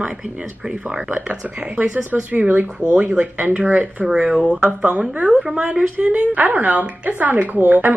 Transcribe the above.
My opinion is pretty far, but that's okay. The place is supposed to be really cool. You like enter it through a phone booth, from my understanding. I don't know. It sounded cool. I'm